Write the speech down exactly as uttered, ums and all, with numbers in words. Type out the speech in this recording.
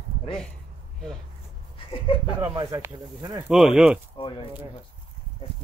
Ρε. Δεν τραβάει σαν χέλενδης, ναι. Όχι, όχι. Όχι, όχι.